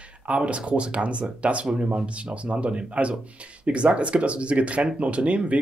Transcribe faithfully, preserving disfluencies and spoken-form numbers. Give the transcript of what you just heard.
Aber das große Ganze, das wollen wir mal ein bisschen auseinandernehmen. Also, wie gesagt, es gibt also diese getrennten Unternehmen,